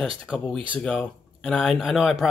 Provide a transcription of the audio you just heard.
A couple weeks ago, and I know I probably